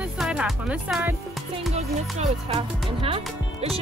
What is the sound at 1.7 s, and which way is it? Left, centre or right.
Speech, right.